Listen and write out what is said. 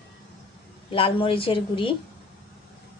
লাল মরিচের গুঁড়ি।